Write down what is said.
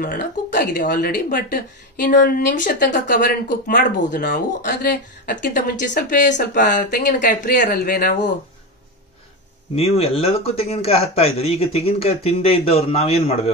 ಮಾಡೋಣ. ಕುಕ್ ಆಗಿದೆ already, but ಇನ್ನೊಂದು ನಿಮಿಷ ತನಕ cover and cook ಮಾಡ್ಬೋದು ನಾವು. ಆದರೆ ಅದಕ್ಕಿಂತ ಮುಂಚೆ ಸ್ವಲ್ಪ ಸ್ವಲ್ಪ ತೆಂಗಿನಕಾಯಿ ಪ್ರಿಯರಲ್ವೇ ನಾವು. ನೀವು ಎಲ್ಲದಕ್ಕೂ ತೆಂಗಿನಕಾಯಿ ಹಾಕ್ತಾ ಇದ್ದೀರಿ. ಈಗ ತೆಂಗಿನಕಾಯಿ ತಿಂದೇ ಇದ್ದವ್ರು ನಾವೇನ್ ಮಾಡ್ಬೇಕು?